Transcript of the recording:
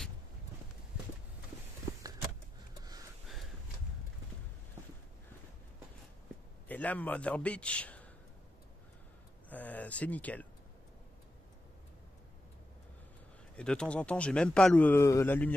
Et là, Mother Beach, c'est nickel. Et de temps en temps, j'ai même pas la lumière.